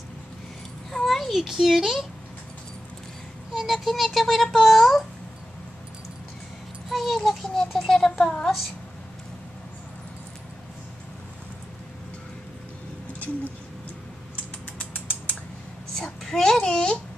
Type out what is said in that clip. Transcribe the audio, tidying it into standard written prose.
How are you, cutie? You looking at the little ball? Are you looking at the little balls? What you looking? So pretty.